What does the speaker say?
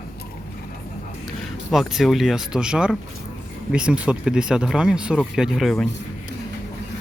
В акції олія Стожар 850 грамів 45 гривень.